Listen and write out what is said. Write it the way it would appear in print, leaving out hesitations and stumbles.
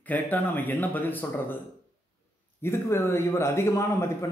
கேட்டால் நம்ம என்ன பதில் சொல்கிறது? இதுக்கு இவர் அதிகமான மதிப்பெண்.